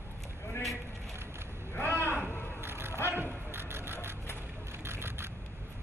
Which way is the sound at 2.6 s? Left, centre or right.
Right.